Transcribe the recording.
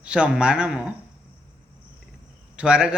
So మనము త్వరగా.